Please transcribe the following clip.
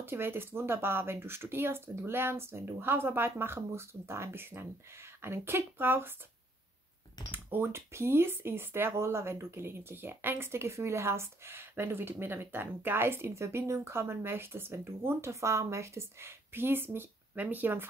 Motivate ist wunderbar, wenn du studierst, wenn du lernst, wenn du Hausarbeit machen musst und da ein bisschen einen Kick brauchst. Und Peace ist der Roller, wenn du gelegentliche Ängste, Gefühle hast, wenn du wieder mit deinem Geist in Verbindung kommen möchtest, wenn du runterfahren möchtest. Peace, wenn mich jemand